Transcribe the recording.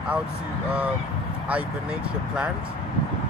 How to hibernate your plant.